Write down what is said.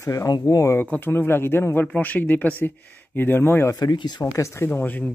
En gros, quand on ouvre la ridelle, on voit le plancher qui dépassé. Idéalement, il aurait fallu qu'il soit encastré dans une